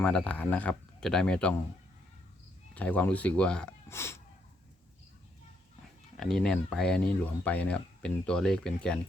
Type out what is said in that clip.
มาตรฐานนะครับ จะได้ไม่ต้อง ใช้ความรู้สึกว่า อันนี้แน่นไปอันนี้หลวมไปนะครับ เป็นตัวเลขเป็นแกน